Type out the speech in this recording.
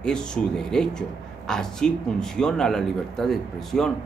Es su derecho. Así funciona la libertad de expresión.